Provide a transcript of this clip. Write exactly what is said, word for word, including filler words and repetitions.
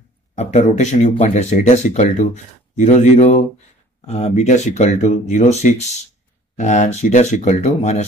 After rotation, you point at A dash equal to zero zero, uh, B dash equal to zero six and C dash equal to minus.